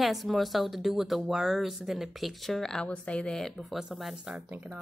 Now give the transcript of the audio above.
Has more so to do with the words than the picture. I would say that before somebody starts thinking.